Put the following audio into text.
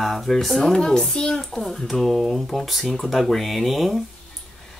A versão, né, 1.5. Do 1.5 da Granny.